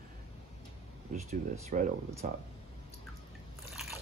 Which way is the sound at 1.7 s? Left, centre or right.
Right.